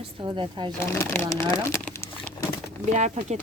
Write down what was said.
Sıvı deterjanını kullanıyorum. Birer paket.